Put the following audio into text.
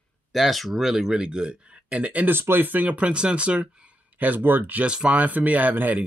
That's really, really good. And the in-display fingerprint sensor has worked just fine for me. I haven't had any